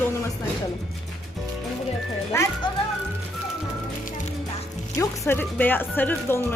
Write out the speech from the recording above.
Dondurmasını açalım. Onu buraya koyalım. Ben o zaman bunu sevmem. Sen bunu da. Yok, sarı, beyaz, sarı dondurma.